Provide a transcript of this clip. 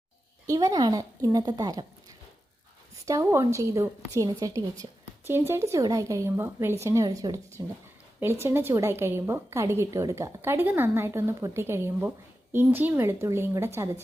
ഇവനാണ് ഇന്നത്തെ താരം. സ്റ്റൗ ഓൺ ചെയ്തു, ചീനച്ചട്ടി വെച്ചു. ചീനച്ചട്ടി ചൂടായി കഴിയുമ്പോൾ വെളിച്ചെണ്ണ ഒഴിച്ചു കൊടുത്തിട്ടുണ്ട്. വെളിച്ചെണ്ണ ചൂടായി കഴിയുമ്പോൾ കടുക് ഇട്ട് കൊടുക്കുക. കടുക് നന്നായിട്ടൊന്ന് പൊട്ടി കഴിയുമ്പോൾ ഇഞ്ചിയും വെളുത്തുള്ളിയും കൂടെ ചതച്ച്.